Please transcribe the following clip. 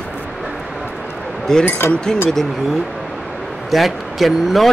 There is something within you that cannot.